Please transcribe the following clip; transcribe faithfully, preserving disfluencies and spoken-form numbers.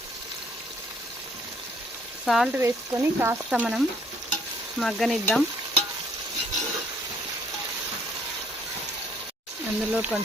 Salt వేసుకొని కాస్త మనం మగ్గనిద్దాం. అందులో కొంచెం.